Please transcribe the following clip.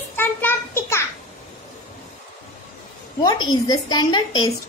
Antarctica. What is the standard test